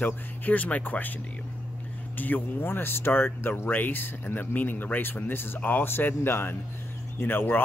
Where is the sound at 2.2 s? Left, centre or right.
Left.